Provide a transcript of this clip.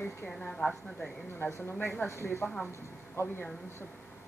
Fjerner jeg resten af dagen. Men altså normalt, når jeg slipper ham op i hjernen, så.